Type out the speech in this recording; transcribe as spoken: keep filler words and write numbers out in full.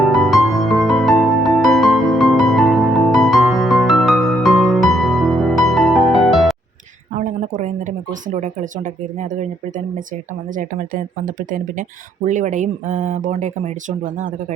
അവളങ്ങനെ കുറേ നേരം മിക്കൂസിന്റെ കൂടെ കളിച്ചുകൊണ്ടൊക്കെ ഇരുന്നത്. അത് കഴിഞ്ഞപ്പോഴത്തേനും പിന്നെ ചേട്ടൻ വന്ന്, ചേട്ടൻ വന്നപ്പോഴത്തേനും പിന്നെ ഉള്ളിവടയും ബോണ്ടയൊക്കെ മേടിച്ചുകൊണ്ട് വന്ന് അതൊക്കെ.